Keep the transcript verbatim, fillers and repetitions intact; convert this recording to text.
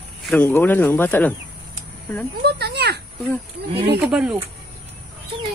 Lang, ulan lang, bata lang. Ulan? Ang bata niya. Hindi ko kabalo. Saan?